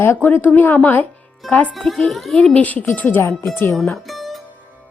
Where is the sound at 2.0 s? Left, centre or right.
Centre.